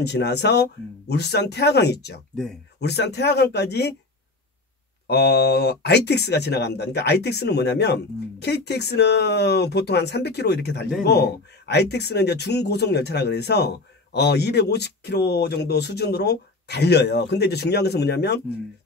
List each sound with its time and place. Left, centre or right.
0.0 s speech: left
5.0 s speech: left